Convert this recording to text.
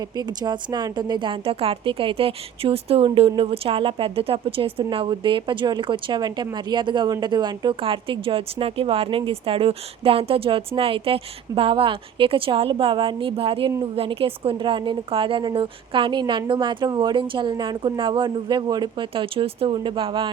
చెప్పి జ్యోత్స్న అంటుంది. దాంతో కార్తీక్ అయితే చూస్తూ ఉండు, నువ్వు చాలా పెద్ద తప్పు చేస్తున్నావు, దీప జోలికి వచ్చావంటే మర్యాదగా ఉండదు అంటూ కార్తీక్ జ్యోత్స్నకి వార్నింగ్ ఇస్తాడు. దాంతో జ్యోత్స్న అయితే బావా ఇక చాలు బావా, నీ భార్యను నువ్వు వెనకేసుకునిరా, నేను కాదనను, కానీ నన్ను మాత్రం ఓడించాలని అనుకున్నావో నువ్వే ఓడిపోతావు, చూస్తూ ఉండు బావా.